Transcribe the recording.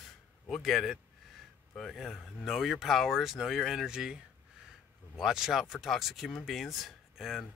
We'll get it. But yeah, know your powers, know your energy. Watch out for toxic human beings, and